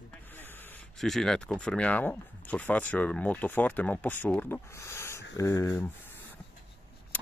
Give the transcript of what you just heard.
Sì, net, confermiamo. Solfazio è molto forte ma un po' sordo.